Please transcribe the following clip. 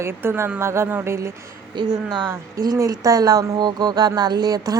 ನನ್ನ ಮಗ ನೋಡಿ ಇಲ್ಲಿ ಇದನ್ನು ಇಲ್ಲಿ ನಿಲ್ತಾ ಇಲ್ಲ, ಅವ್ನು ಹೋಗೋಗ ಅಲ್ಲಿ ಹತ್ರ.